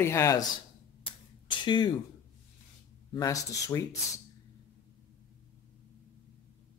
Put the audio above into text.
It has two master suites.